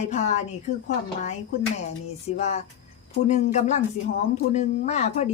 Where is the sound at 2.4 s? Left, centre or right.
Left.